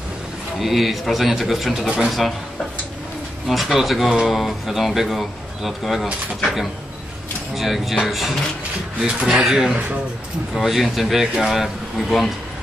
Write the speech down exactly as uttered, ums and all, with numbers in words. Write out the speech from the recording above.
I, i sprawdzenie tego sprzętu do końca. No szkoda tego, wiadomo, biegu dodatkowego z Patrykiem, gdzie, gdzie już, gdzie już prowadziłem, prowadziłem ten bieg, ale mój błąd.